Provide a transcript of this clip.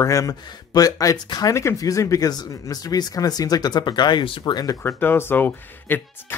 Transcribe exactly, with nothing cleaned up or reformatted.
Him, but it's kind of confusing because Mister Beast kind of seems like the type of guy who's super into crypto, so it's